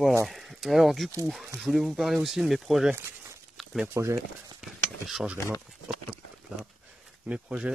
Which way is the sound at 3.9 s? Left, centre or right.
Right.